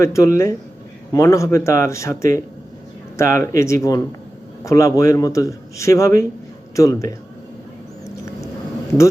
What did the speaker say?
চললে মনে হবে তার সাথে তার এ জীবন খোলা বইয়ের মতো সেভাবেই চলবে।